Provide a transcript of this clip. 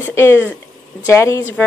This is Daddy's